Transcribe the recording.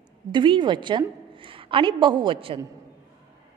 द्विवचन आणि बहुवचन.